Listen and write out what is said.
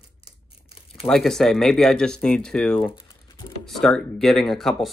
Like I say, maybe I just need to start getting a couple